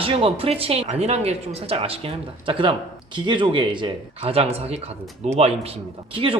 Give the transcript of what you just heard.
아쉬운 건 프리체인 아니란 게 좀 살짝 아쉽긴 합니다. 자, 그 다음 기계족의 이제 가장 사기 카드 노바 인피입니다. 기계족.